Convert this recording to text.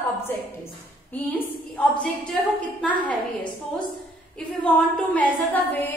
Object is. Means object जो है वो कितना हैवी है। Suppose if you want to measure the